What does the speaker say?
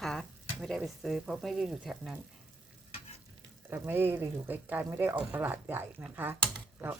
คะ ไม่ได้ไปซื้อเพราะไม่ได้อยู่แถวนั้น เราไม่ได้อยู่ใกล้ๆไม่ได้ออกตลาดใหญ่นะคะ เรา